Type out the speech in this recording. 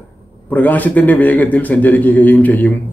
പ്രകാശത്തിന്റെ വേഗത്തിൽ സഞ്ചരിക്കുകയും ചെയ്യും.